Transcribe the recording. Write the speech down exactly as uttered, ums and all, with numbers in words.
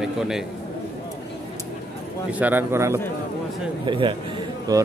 Ekone. Kisaran kurang lebih ya.